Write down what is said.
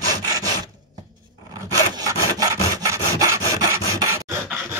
(no speech)